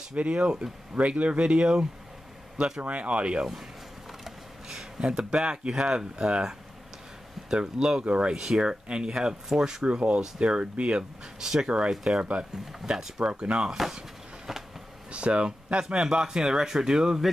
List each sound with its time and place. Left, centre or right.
0.1 s speech: right
2.8 s speech: right
4.2 s a man's voice: centre
9.8 s speech: right
11.3 s a man's voice: centre
12.2 s speech: right
14.5 s a sound: centre
15.0 s a sound: right
15.9 s a man's voice: centre